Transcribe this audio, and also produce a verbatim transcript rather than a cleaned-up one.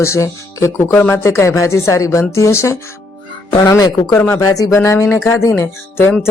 હશે કે કુકરમાં તે કાંઈ ભાજી સારી બનતી હશે, પણ અમે કુકરમાં ભાજી બનાવીને ખાધી ને તો એમ.